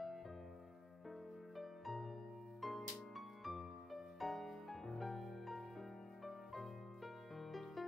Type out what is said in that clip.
(no speech)